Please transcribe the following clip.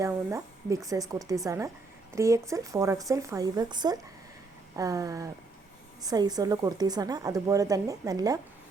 ചെയ്യാവുന്ന big size കുർത്തീസാണ്. 3XL, 4XL, 5XL സൈസുള്ള കുർത്തീസാണ്. അതുപോലെ തന്നെ നല്ല